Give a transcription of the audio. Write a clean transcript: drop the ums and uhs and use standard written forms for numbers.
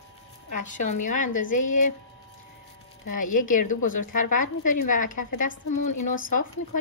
از شامی ها اندازه یه گردو بزرگتر بر می‌داریم و کف دستمون اینو صاف می‌کنیم.